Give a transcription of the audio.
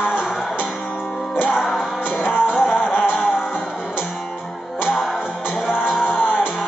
Ra, ra, ra, ra. Ra, ra.